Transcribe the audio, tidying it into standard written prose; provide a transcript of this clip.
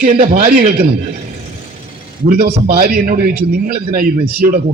എന്റെ ഭാര്യ കേൾക്കുന്നുണ്ട്. ഒരു ദിവസം ഭാര്യ എന്നോട് ചോദിച്ചു, നിങ്ങൾ എന്തിനാ ഈ റഷ്യയുടെ കൂടെ?